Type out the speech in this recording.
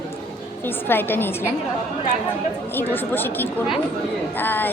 Fish ফ্রাইটা নিয়েছিলাম। এই বসে বসে কী করবো, তাই।